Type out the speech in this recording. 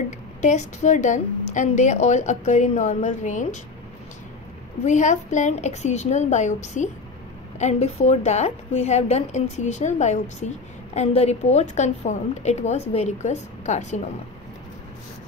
Tests were done and they all occur in normal range. We have planned excisional biopsy, and before that we have done incisional biopsy, and the reports confirmed it was verrucous carcinoma.